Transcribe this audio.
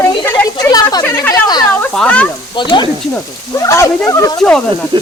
কিচ্ছু লাভ পাবে না, বেকার। পা দিলাম, দিচ্ছি না তো, পা ভেজে কিচ্ছু হবে না।